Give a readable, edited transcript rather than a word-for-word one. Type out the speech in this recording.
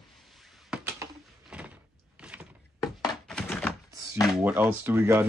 Let's see, what else do we got